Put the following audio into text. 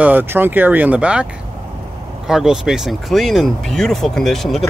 Trunk area in the back, cargo space in clean and beautiful condition. Look at